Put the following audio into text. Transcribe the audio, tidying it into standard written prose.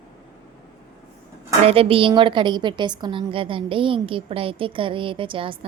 ఇక్కడైతే బియ్యం కూడా కడిగి పెట్టేసుకున్నాను కదండి. ఇంక ఇప్పుడైతే కర్రీ అయితే చేస్తాను.